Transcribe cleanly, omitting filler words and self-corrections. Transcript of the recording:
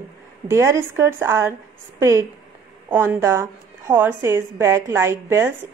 Their skirts are spread on the horse's back like bells.